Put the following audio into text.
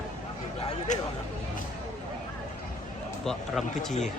ประรำพิธี